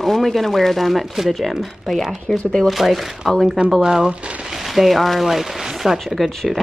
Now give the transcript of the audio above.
Only gonna wear them to the gym. But yeah, here's what they look like. I'll link them below. They are like such a good shoe to